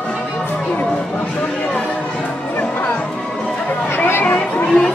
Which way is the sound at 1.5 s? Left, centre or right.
Left.